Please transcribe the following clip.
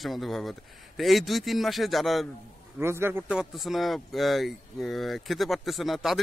মধ্যে ভয়াবহতা। তো এই 2-3 মাসে যারা রোজগার করতে পারতেছে না, খেতে পারতেছে না, তাদের।